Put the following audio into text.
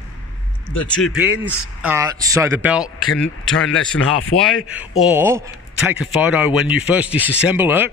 The two pins, so the belt can turn less than halfway, or take a photo when you first disassemble it.